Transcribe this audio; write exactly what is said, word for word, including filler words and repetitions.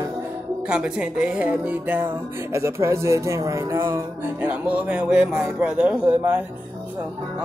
Competent, they had me down as a president right now. And I'm moving with my brotherhood, my so.